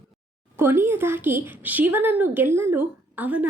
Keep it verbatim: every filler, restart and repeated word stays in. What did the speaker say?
ಕೊನೆಯದಾಗಿ ಶಿವನನ್ನು ಗೆಲ್ಲಲು ಅವನ.